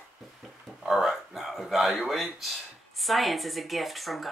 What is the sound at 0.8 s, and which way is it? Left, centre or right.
Speech, centre.